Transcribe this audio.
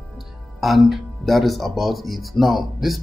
And that is about it. Now, this